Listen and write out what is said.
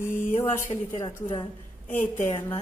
E eu acho que a literatura é eterna.